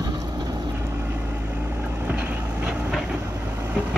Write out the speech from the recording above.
(no speech)